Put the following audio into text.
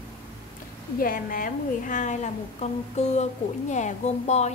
Và mã 12 là một con cưa của nhà Gomboy.